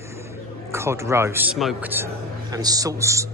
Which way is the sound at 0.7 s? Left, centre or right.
Centre.